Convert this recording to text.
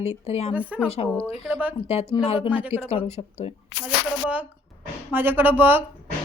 तरी आम्ही खुश आहोत इकडे बघ. आणि त्यातून मार्ग नक्कीच काढू शकतोय. माझ्याकडे बघ, माझ्याकडे बघ.